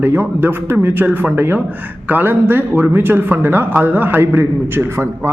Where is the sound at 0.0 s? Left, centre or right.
Right.